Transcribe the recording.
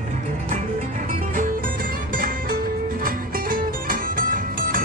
(no speech)